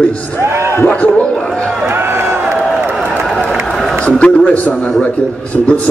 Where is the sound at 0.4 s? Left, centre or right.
Right.